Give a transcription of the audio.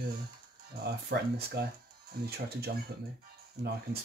Yeah, I threatened this guy and he tried to jump at me, and now I can.